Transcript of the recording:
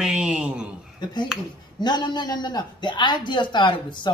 Mean? The Peyton. No. The idea started with